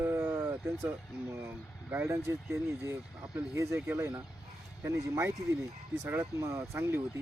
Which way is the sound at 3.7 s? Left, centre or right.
Right.